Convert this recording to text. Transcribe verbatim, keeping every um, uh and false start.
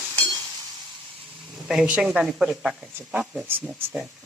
आता हे शेंगदाणे परत टाकायचे आपल्याला स्नॅक्स तयार.